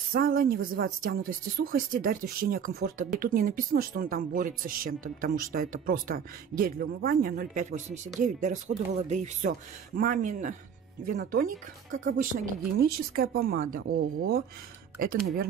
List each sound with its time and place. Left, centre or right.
0.1 s speech: right